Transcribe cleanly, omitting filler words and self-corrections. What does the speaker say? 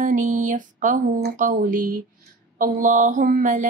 يفقهوا قولي. اللهم لا.